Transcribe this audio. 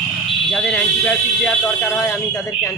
যাদের অ্যান্টিবায়োটিক দেওয়ার দরকার হয় আমি তাদেরকে।